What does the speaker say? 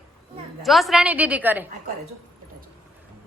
જો શ્રેણી દીદી કરે. આ કરે જો બેટા, જો.